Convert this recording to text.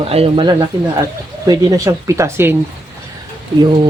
Ay, malalaki na at pwede na siyang pitasin yung.